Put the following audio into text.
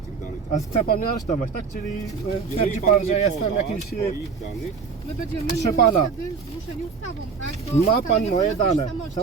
Tych danych. A chce pan mnie aresztować, tak? Czyli twierdzi pan, że jestem jakimś. Swoich danych, My będziemy Proszę pana. wtedy zmuszeni ustawą, tak? Do Ma pan moje ustalenia pana dane. tożsamości.